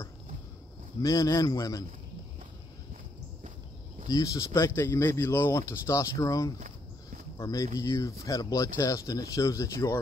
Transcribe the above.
Men and women. Do you suspect that you may be low on testosterone? Or maybe you've had a blood test and it shows that you are